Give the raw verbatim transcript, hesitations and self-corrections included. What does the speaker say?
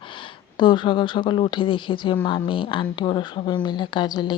তো সকাল সকাল উঠে দেখি যে মামি, আন্টি ওরা সবাই মিলে কাজে লেগে।